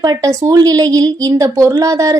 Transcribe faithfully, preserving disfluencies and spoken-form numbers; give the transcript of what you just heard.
பட்ட சூழ்நிலையில் இந்த பொருளாதார.